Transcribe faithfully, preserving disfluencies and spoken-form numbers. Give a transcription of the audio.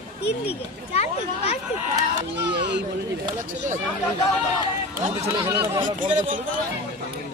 তিন দিকে, চার দিকে, পাঁচ দিকে। এই এই বলে দিবে। ছেলে খেলো না, বল করছিল।